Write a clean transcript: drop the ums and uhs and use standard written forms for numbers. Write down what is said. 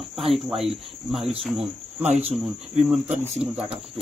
Pa netwaye l, mare l sou non l, mare l sou non l. Epi mwen m tande si moun sa ka kite w.